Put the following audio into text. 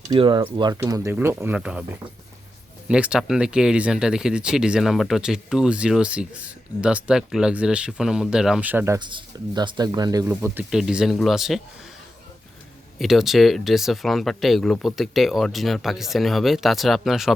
Pure ওয়ার্কের মধ্যে এগুলো ওনাটা হবে। নেক্সট আপনাদেরকে এই ডিজাইনটা দেখিয়ে দিচ্ছি। ডিজাইন নাম্বারটা হচ্ছে 206, দাস্তাক লাক্সারি শিফনের মধ্যে রামসা দাস্তাক ব্র্যান্ড। এগুলো প্রত্যেকটাই ডিজাইনগুলো আছে। এটা হচ্ছে ড্রেসের ফ্রন্ট পার্টটা। এগুলো প্রত্যেকটাই অরিজিনাল পাকিস্তানি হবে। তাছাড়া আপনারা সব।